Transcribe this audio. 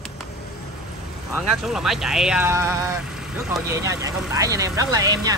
Đó, ngắt xuống là máy chạy nước hồ về nha, chạy không tải nha anh em, rất là em nha.